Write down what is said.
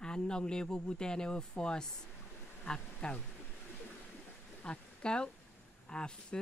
A nom lepoputan ewe fos akkau. Akkau a